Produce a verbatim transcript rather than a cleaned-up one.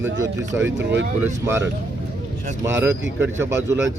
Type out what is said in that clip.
ज्योती सावित्रीबाई फुले स्मारक स्मारक इकडच्या बाजूला.